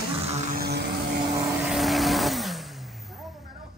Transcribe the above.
O numeral.